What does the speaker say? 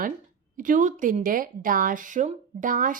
രൂത്തിന്റെ ഡാഷും dash.